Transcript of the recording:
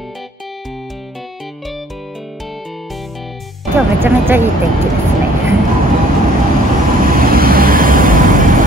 今日めちゃめちゃいい天気ですね。